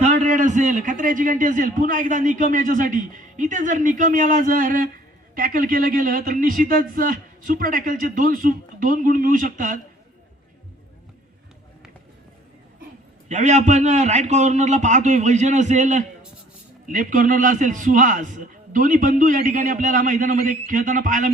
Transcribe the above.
Third red असेल, खतऱ्याची घंटी असेल पुन्हा एकदा निकम याच्यासाठी. इथे जर निकम याला जर टॅकल केलं गेलं तर निश्चितच सुपर टॅकलचे दोन गुण मिळू शकतात. यावेळी आपण राईट कॉर्नरला पाहतोय वैजन असेल, लेफ्ट कॉर्नरला असेल सुहास. दोन्ही बंधू या ठिकाणी आपल्याला मैदानामध्ये खेळताना पाहायला.